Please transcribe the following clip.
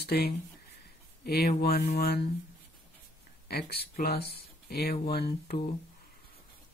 जस्तै a11 x plus a12।